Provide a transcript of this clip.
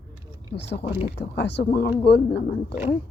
Gusto ko nito. Kaso mga gold naman to eh.